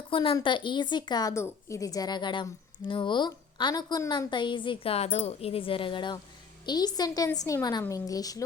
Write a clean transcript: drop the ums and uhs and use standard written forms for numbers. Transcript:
అనుకున్నంత ఈజీ కాదు ఇది జరగడం. నువ్వు అనుకున్నంత ఈజీ కాదు ఇది జరగడం. ఈ సెంటెన్స్ని మనం ఇంగ్లీష్లో.